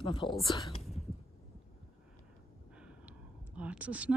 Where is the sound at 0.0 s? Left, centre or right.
Centre.